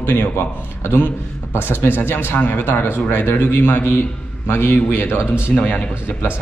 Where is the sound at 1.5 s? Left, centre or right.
Left.